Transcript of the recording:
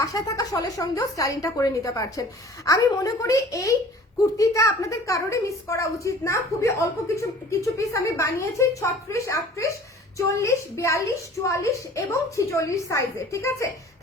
বাসায় থাকা শলের সঙ্গেও স্টাইলিংটা করে নিতে পারছেন। আমি মনে করি এই কুর্তিটা আপনাদের কারোরই মিস করা উচিত না। খুবই অল্প কিছু কিছু পিস আমি বানিয়েছি, 36, 38, 40, 42, 44 এবং 46 সাইজে, ঠিক আছে?